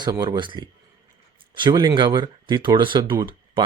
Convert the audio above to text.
समोर बसली. शिवलिंगावर ती थोडंसं दूध.